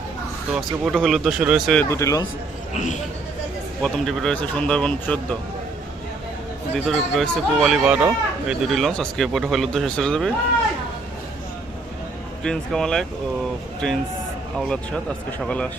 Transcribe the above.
তো আজকে পটুয়াখালীর উদ্দেশ্যে রয়েছে দুটি লঞ্চ। প্রথম ট্রিপে রয়েছে সুন্দরবন 14, দ্বিতীয় ট্রিপে রয়েছে পূবালী 12। এই দুটি লঞ্চ আজকে পটুয়াখালীর উদ্দেশ্যে ছেড়ে যাবে। প্রিন্স কামাল 1 ও প্রিন্স আওলাদ 7 আজকে সকালে।